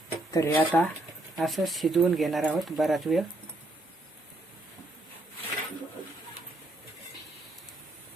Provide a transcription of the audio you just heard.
तर हे आता असं शिजवून घेणार आहोत बराच वेळ.